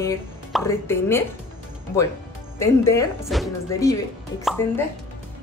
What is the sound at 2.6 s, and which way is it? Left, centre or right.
Speech, centre.